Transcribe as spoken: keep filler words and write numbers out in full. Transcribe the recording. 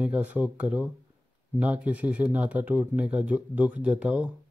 का शोक करो, ना किसी से नाता टूटने का दुख जताओ।